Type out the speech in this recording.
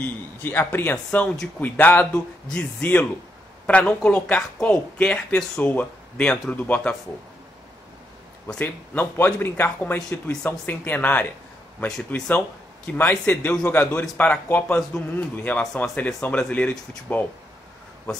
De apreensão, de cuidado, de zelo, para não colocar qualquer pessoa dentro do Botafogo. Você não pode brincar com uma instituição centenária, uma instituição que mais cedeu jogadores para Copas do Mundo em relação à seleção brasileira de futebol.